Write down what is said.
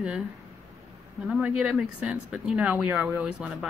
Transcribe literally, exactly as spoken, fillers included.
And I'm like, yeah, that makes sense. But you know how we are. We always want to buy.